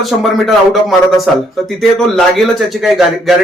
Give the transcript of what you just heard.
100 metre out of मारत असाल तर तिथे तो लागेलच याची काही गॅरंटी.